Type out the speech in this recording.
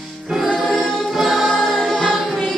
Cântă.